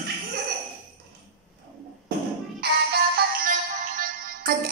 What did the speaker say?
قد.